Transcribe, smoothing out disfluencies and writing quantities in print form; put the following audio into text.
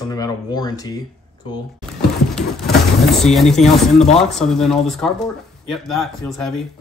Something about a warranty. Cool. Let's see, anything else in the box other than all this cardboard? Yep, that feels heavy.